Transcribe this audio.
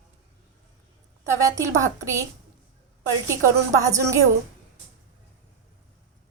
तव्यातील भाकरी पलटी करून भाजून घेऊ.